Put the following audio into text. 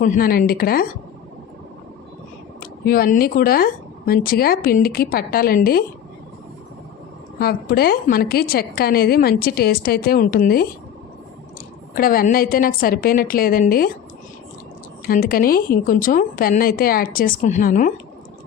ఉంటున్నానండి ఇక్కడ. ఇవన్నీ కూడా మంచిగా పిండికి పట్టాలండి. అప్పుడే మనకి చెక్క అనేది మంచి టేస్ట్ అయితే ఉంటుంది. ఇక్కడ వెన్న అయితే నాకు సరిపోయినట్లేదండి, అందుకని ఇంకొంచెం వెన్న అయితే యాడ్ చేసుకుంటున్నాను.